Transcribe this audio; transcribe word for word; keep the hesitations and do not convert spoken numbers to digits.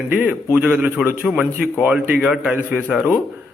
అండి. పూజ గదిలో చూడొచ్చు, మంచి క్వాలిటీగా టైల్స్ వేశారు.